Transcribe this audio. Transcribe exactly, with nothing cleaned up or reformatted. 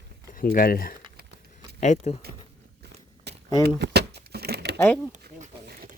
Tanggal. Ay, ito. Ayun. Ayun.